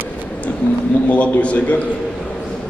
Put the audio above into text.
Молодой сайгак.